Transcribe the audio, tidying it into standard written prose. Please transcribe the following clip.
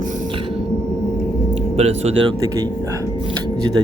পরে সৌদি আরব থেকেই জিদ্দা।